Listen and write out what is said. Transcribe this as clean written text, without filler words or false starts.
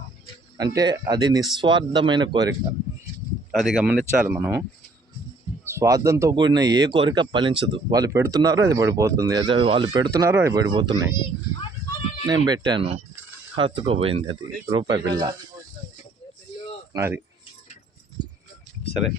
అంటే అది నిస్వార్థమైన కోరిక, అది గమనించాలి మనం. స్వార్థంతో కూడిన ఏ కోరిక ఫలించదు. వాళ్ళు పెడుతున్నారు, అది పడిపోతుంది. అదే వాళ్ళు పెడుతున్నారు, అది పడిపోతున్నాయి. నేను పెట్టాను, హత్తుకోపోయింది అది రూపాయి బిళ్ళ. అది సరే.